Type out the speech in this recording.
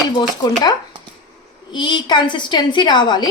పోసుకుంటా ఈ కన్సిస్టెన్సీ రావాలి.